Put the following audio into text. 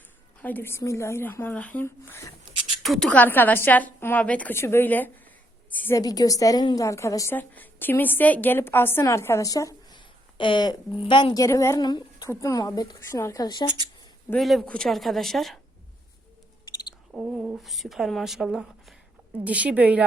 Haydi bismillahirrahmanirrahim. Tuttuk arkadaşlar. Muhabbet kuşu böyle. Size bir gösterelim de arkadaşlar. Kiminse gelip alsın arkadaşlar. Ben geri veririm. Tuttum muhabbet kuşunu arkadaşlar. Böyle bir kuş arkadaşlar. Oo, süper maşallah. Dişi böyle.